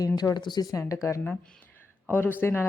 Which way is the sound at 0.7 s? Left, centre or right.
Left.